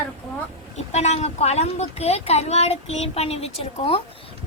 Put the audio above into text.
இருக்கும். இப்போ நாங்கள் குழம்புக்கு கருவாடு க்ளீன் பண்ணி வச்சுருக்கோம்.